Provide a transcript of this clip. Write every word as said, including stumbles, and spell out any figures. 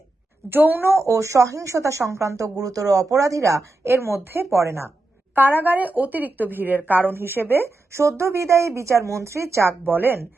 যৌন ও সহিংসতা সংক্রান্ত গুরুতর অপরাধীরা এর মধ্যে পড়ে না। কারাগারে অতিরিক্ত ভিড়ের কারণ হিসেবে সদ্য বিদায়ী বিচারমন্ত্রী চাক বলেন।